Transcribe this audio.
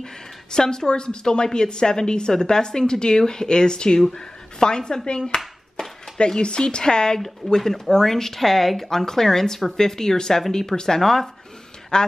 Some stores still might be at 70, so the best thing to do is to find something that you see tagged with an orange tag on clearance for 50 or 70% off.